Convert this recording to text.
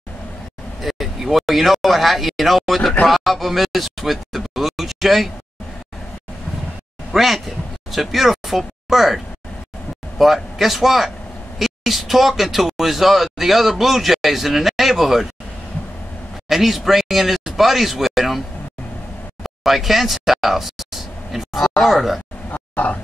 Well, you know what the problem is with the blue jay? Granted, it's a beautiful bird, but guess what? He's talking to his the other blue jays in the neighborhood, and he's bringing his buddies with him by Ken's house in Florida.